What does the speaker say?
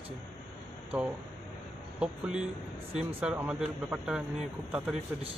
তো hopefully CM sir আমাদের ব্যাপারটা নিয়ে খুব তাড়াতাড়ি একটা ডিসিশন।